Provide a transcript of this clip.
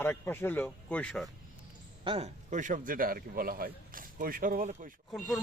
আর এক পাশে হলো কৈশোর, হ্যাঁ কৈশব যেটা আর কি বলা হয়, কৈশোর বলে কৈশোর। লক্ষণপুর।